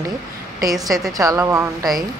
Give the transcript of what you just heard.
Taste అయితే చాలా బాగుంటాయి.